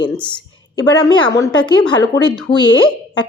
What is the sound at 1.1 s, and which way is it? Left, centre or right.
Speech, centre.